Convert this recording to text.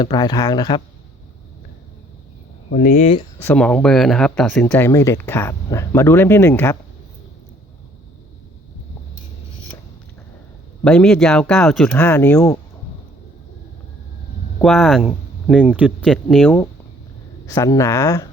ปลายทางนะครับ วันนี้สมองเบลอร์นะครับ ตัดสินใจไม่เด็ดขาดนะมาดูเล่มที่ 1 ครับ ใบมีดยาว 9.5 นิ้ว กว้าง 1.7 นิ้ว สันหนา